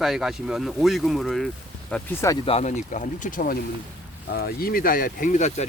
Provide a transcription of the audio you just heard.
가시면 오이그물을 비싸지도 않으니까 한 6, 7천 원이면 2m에 100m짜리.